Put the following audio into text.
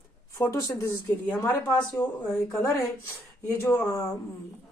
Photosynthesis के लिए। हमारे पास जो कलर है, ये जो।